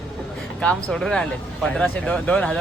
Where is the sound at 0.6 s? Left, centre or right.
Centre.